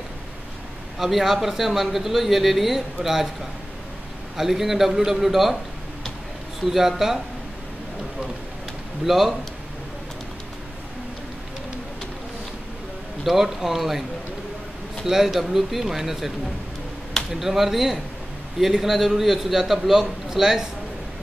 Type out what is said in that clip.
अब यहाँ पर से हम मान के चलो ये ले लिए राज का, लिखेंगे www.sujatablog.online/wp-admin, enter मार दिए। ये लिखना जरूरी है, सुजाता ब्लॉग स्लैश।